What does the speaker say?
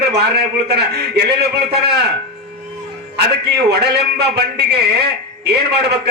ಬಾರ್ನಾಗ ಬೀಳ್ತಾನ, ಎಲ್ಲೆಲ್ಲೋ ಬೀಳ್ತಾನ. ಅದಕ್ಕೆ ಈ ಒಡಲೆಂಬ ಬಂಡಿಗೆ ಏನ್ ಮಾಡ್ಬೇಕ?